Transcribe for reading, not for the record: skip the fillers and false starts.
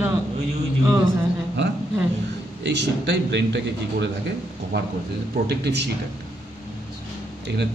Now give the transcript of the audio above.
ও হ্যাঁ। হ্যাঁ। হ্যাঁ। এই শিটটাই ব্রেনটাকে কি করে থাকে? কভার করে থাকে, প্রোটেক্টিভ শিট একটা। এখানে।